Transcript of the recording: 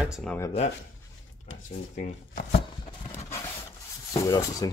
Right, so now we have that. All right, so anything, let's see what else is in.